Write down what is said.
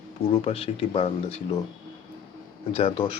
পূর্ব পাশে একটি বারান্দা ছিল, যা 10।